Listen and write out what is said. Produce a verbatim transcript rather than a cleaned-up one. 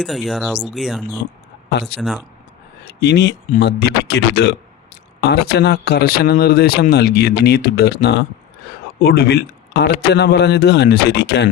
തയ്യാറാവുകയാണ് അർച്ചന. ഇനി മദ്യപിക്കരുത്. അർച്ചന കർശന നിർദ്ദേശം നൽകിയതിനെ തുടർന്ന് ഒടുവിൽ അർച്ചന പറഞ്ഞത് അനുസരിക്കാൻ.